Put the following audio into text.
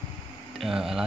Alat.